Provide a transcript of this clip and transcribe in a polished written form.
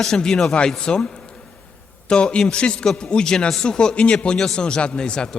Naszym winowajcom, to im wszystko ujdzie na sucho i nie poniosą żadnej za to.